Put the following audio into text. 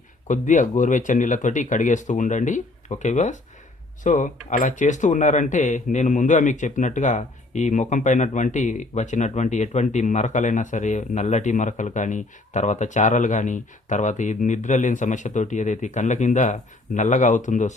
కొద్దిగా గోరువెచ్చని నీళ్ళతోటి కడిగేస్తూ ఉండండి. Okay viewers, so అలా చేస్తూ ఉన్నారంటే నేను ముందుగా మీకు చెప్పినట్టుగా ఈ ముఖం పైనటువంటి వచ్చినటువంటి ఎటువంటి మరకలైనా సరే, నల్లటి మరకలు కానీ, తర్వాత చారలు కానీ, తర్వాత ఈ నిద్ర లేని సమస్యతోటి ఏదైతే కళ్ళ కింద నల్లగా అవుతుందో.